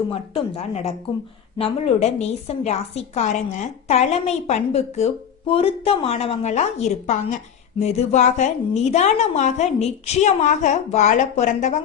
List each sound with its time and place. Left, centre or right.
0.1 s a woman's voice: left